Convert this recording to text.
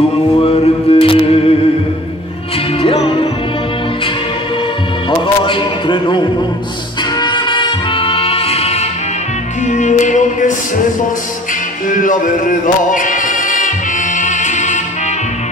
Muerte. Ya, acá entre nos, quiero que sepas la verdad.